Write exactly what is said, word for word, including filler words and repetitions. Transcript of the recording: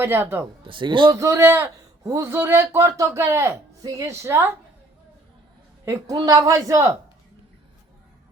দাও। চিকিৎসা- হুজুরে হুজুরে করতো করে চিকিৎসা এই কুন্ডা পাইছ।